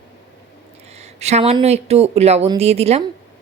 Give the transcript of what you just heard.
সামান্য একটু লবণ দিয়ে দিলাম।